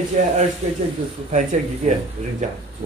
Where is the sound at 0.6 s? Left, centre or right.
Right.